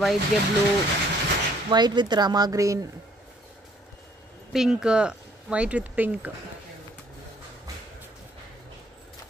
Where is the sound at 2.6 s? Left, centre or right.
Right.